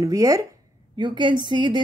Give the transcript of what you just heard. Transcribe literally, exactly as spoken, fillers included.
Where you can see this.